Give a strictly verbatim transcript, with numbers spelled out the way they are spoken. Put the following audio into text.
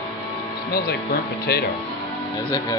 Smells like burnt potato. Does it really?